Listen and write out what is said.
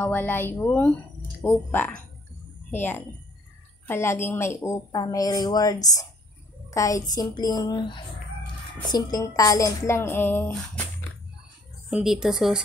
Mawala yung upa. Ayan. Palaging may upa, may rewards. Kahit simpleng talent lang eh, hindi to.